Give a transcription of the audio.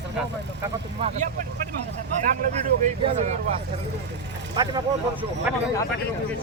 काका, तुम्ही मागं. चांगला व्हिडिओ घे. पाठीमागं. पाठीमागं. पाठीमागं.